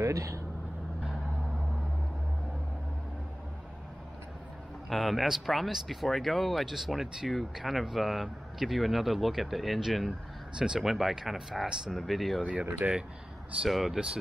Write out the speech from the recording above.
Good. As promised, before I go, I just wanted to kind of give you another look at the engine since it went by kind of fast in the video the other day. So this